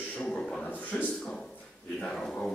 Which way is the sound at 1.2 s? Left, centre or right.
Centre.